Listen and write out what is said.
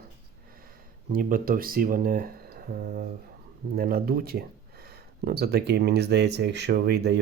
Нібито всі вони не надуті. Ну, це такий, мені здається, якщо вийде.